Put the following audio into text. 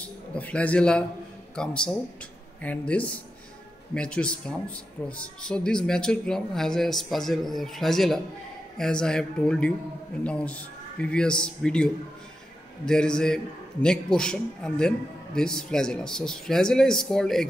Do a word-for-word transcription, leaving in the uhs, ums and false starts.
The flagella comes out and this mature sperms grows. So this mature sperm has a flagella, as I have told you in our previous video. There is a neck portion and then this flagella. So flagella is called a